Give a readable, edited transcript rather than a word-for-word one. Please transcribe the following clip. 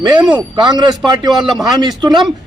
మేము కాంగ్రెస్ పార్టీ వాళ్ళం హామీ ఇస్తున్నాం.